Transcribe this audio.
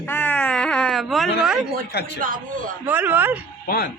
হ্যাঁ হ্যাঁ, বল বল। খাচ্ছে। বল বল। পান।